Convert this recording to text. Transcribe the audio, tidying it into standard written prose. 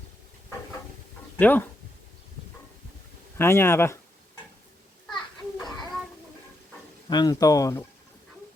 เดี๋ยว หาหญ้าปะ ฮังต่อลูก